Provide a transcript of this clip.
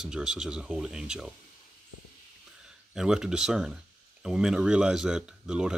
Messenger, such as a holy angel. And we have to discern. And we may not realize that the Lord